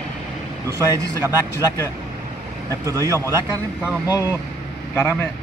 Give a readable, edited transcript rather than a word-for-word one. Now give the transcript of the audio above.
دوستای عزیز، دیگه ما یک چیزک ابتدایی آماده کردیم که ما و کرم.